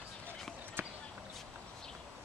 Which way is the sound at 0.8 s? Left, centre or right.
Right.